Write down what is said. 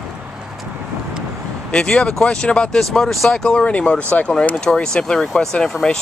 If you have a question about this motorcycle or any motorcycle in our inventory, simply request that information.